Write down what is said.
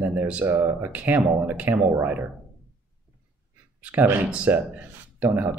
Then there's a camel and a camel rider. It's kind of a neat set. Don't know how